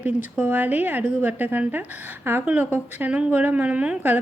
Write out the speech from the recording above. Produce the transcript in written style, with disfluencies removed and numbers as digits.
వేపించుకోవాలి అడుగు పట్టకుండా. ఆకులు ఒక్కొక్క క్షణం కూడా మనము.